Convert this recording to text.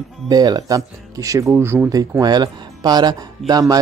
Bela, tá? Que chegou junto aí com ela para dar mais.